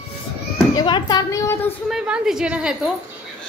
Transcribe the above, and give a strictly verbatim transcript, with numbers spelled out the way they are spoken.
एक बार तार नहीं होगा तो उसमें भी बांध दीजिए ना, है तो।